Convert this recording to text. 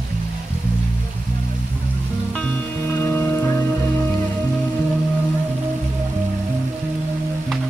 (no speech)